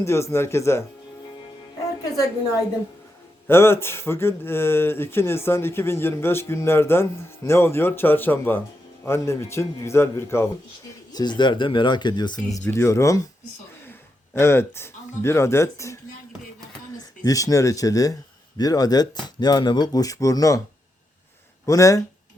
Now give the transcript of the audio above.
Diyorsun herkese. Herkese günaydın. Evet, bugün 2 Nisan 2025 günlerden ne oluyor? Çarşamba. Annem için güzel bir kahvaltı. Sizler de merak ediyorsunuz biliyorum. Evet, bir adet vişne reçeli, bir adet ne anlamı kuşburnu. Bu ne?